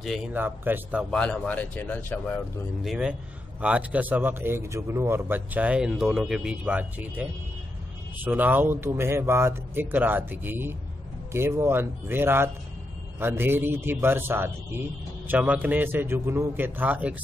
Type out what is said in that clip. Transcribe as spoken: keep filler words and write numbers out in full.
जय हिंद। आपका इस्तकबाल हमारे चैनल शमा उर्दू हिंदी में। आज का सबक एक जुगनू और बच्चा है, इन दोनों के बीच बातचीत है। सुनाऊं तुम्हें बात एक रात की कि वो वे रात अंधेरी थी बरसात की, चमकने से जुगनू के था एक।